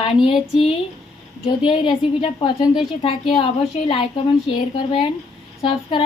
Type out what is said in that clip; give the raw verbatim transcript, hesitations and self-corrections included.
বানিয়েছি। যদি এই রেসিপিটা পছন্দ এসে থাকে, অবশ্যই like, comment, share করবেন, সাবস্ক্রাইব।